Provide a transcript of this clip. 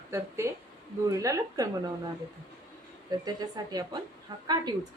तर ते दोरीला लटकन बनवणार होतो. तर त्याच्यासाठी आपण हा काठ यूज.